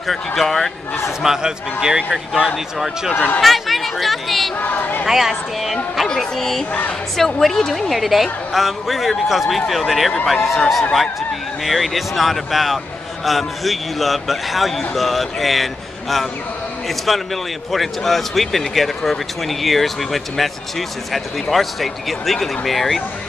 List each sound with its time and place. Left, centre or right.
0.0 s a man's voice: centre
1.2 s a man's voice: centre
3.3 s speech: centre
4.6 s speech: left
5.0 s a man's voice: centre
5.3 s a sound: centre
6.0 s a man's voice: centre
17.7 s a man's voice: centre